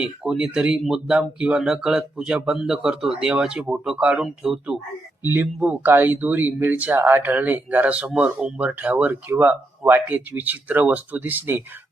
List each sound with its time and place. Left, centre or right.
0.0 s speech: centre
5.2 s speech: right